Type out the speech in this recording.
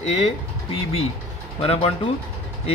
A P B, 1 upon 2.